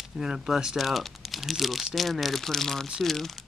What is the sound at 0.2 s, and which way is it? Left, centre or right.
Speech, centre.